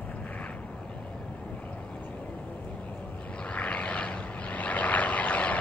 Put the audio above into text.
(no speech)